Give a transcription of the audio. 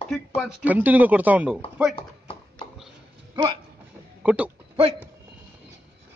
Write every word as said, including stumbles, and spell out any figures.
Kick, punch, kick. కంటిన్యూగా కొడతా ఉండు. Fight. Come on. కొట్టు. Fight.